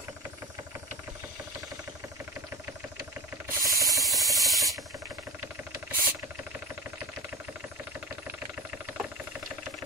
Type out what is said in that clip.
(no speech)